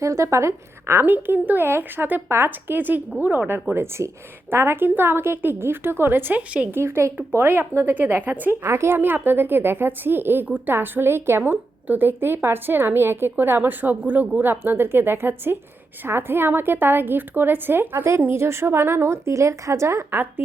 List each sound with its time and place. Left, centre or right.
0.0 s a woman's voice: right
1.0 s speech: right